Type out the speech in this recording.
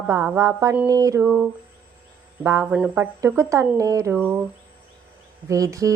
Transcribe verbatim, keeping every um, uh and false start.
బావా పన్నీరు బావును పట్టుకు తన్నేరు. వీధి.